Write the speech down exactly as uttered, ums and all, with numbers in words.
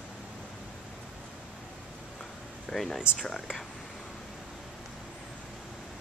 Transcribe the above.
Very nice truck.